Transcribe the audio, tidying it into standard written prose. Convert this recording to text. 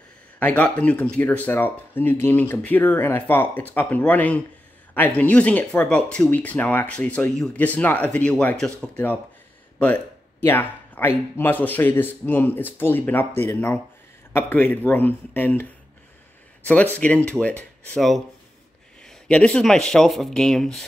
I got the new computer set up, the new gaming computer, and I thought it's up and running. I've been using it for about 2 weeks now, actually, so this is not a video where I just hooked it up. But, yeah, I might as well show you this room. It's fully been updated now. Upgraded room, and so let's get into it. So, yeah, this is my shelf of games.